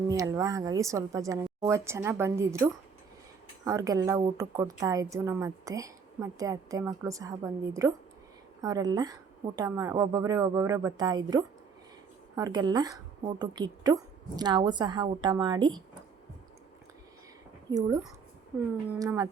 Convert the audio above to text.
ಅಲ್ವಾ, ಹಾಗಾಗಿ ಸ್ವಲ್ಪ ಜನ 30 ಜನ ಬಂದಿದ್ದರು. ಅವ್ರಿಗೆಲ್ಲ ಊಟಕ್ಕೆ ಕೊಡ್ತಾಯಿದ್ರು ನಮ್ಮ ಅತ್ತೆ ಮತ್ತು ಅತ್ತೆ ಮಕ್ಕಳು ಸಹ ಬಂದಿದ್ದರು. ಅವರೆಲ್ಲ ಊಟ ಒಬ್ಬೊಬ್ಬರೇ ಒಬ್ಬೊಬ್ಬರೇ ಬರ್ತಾಯಿದ್ರು. ಅವ್ರಿಗೆಲ್ಲ ಊಟಕ್ಕಿಟ್ಟು ನಾವು ಸಹ ಊಟ ಮಾಡಿ ಇವಳು ನಮ್ಮ.